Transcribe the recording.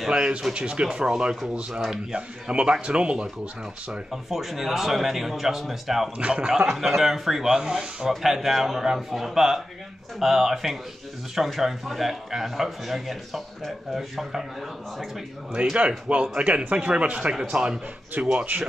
Players, which is good for our locals. And we're back to normal locals now. So unfortunately, there's so many I just missed out on top cut, even though going 3-1, I got paired down around 4. But I think there's a strong showing for the deck, and hopefully I can get the top cut next week. There you go. Well, again, thank you very much for taking the time to watch.